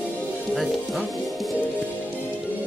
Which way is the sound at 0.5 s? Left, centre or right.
Centre.